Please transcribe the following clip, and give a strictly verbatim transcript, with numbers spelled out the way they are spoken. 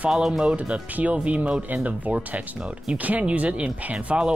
Follow mode, the P O V mode, and the vortex mode. You can use it in pan follow.